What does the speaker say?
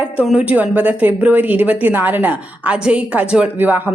99 ഫെബ്രുവരി 24-ന് അജയ് കജോൾ വിവാഹം.